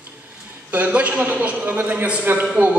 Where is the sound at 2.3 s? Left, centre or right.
Right.